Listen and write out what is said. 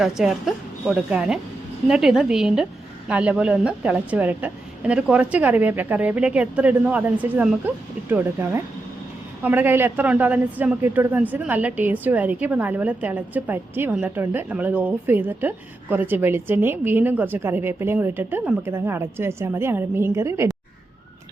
ചേർത്ത് കൊടുക്കാൻ. എന്നിട്ട് ഇത് വീണ്ടും നല്ലപോലെ ഒന്ന് തിളച്ച് വരട്ടെ. എന്നിട്ട് കുറച്ച് കറിവേപ്പിലയൊക്കെ എത്ര ഇടുന്നോ അതനുസരിച്ച് നമുക്ക് ഇട്ട് കൊടുക്കാമേ. നമ്മുടെ കയ്യിൽ എത്ര ഉണ്ടോ അതനുസരിച്ച് നമുക്ക് ഇട്ട് കൊടുക്കുന്നതനുസരിച്ച് നല്ല ടേസ്റ്റും ആയിരിക്കും. ഇപ്പോൾ നല്ലപോലെ തിളച്ച് പറ്റി വന്നിട്ടുണ്ട്. നമ്മളിത് ഓഫ് ചെയ്തിട്ട് കുറച്ച് വെളിച്ചെണ്ണയും വീണ്ടും കുറച്ച് കറിവേപ്പിലയും കൂടി ഇട്ടിട്ട് നമുക്കിതങ്ങ് അടച്ച് വെച്ചാൽ മതി. അങ്ങനെ മീൻ കറി റെഡി.